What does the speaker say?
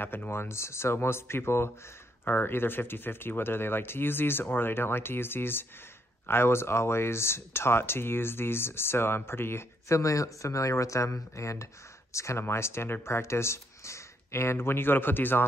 Snap-in ones. So most people are either 50-50 whether they like to use these or they don't like to use these. I was always taught to use these, so I'm pretty familiar with them, and it's kind of my standard practice. And when you go to put these on,